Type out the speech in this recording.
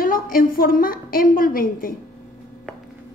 En forma envolvente.